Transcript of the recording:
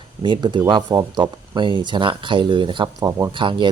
นีสถือว่าฟอร์มตบไม่ชนะใครเลยนะครับ ฟอร์มค่อนข้างแย่